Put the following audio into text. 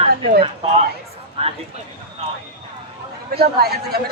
เลย ไม่เริ่มอะไรอาจจะยังไม่